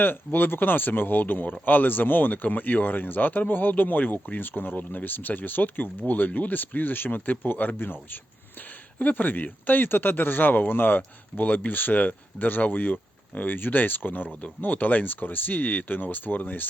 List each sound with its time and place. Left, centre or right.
0.0 s speech: left
9.0 s speech: left